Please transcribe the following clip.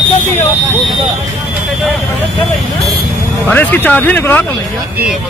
अरे इसकी चाबी निकला तो भैया।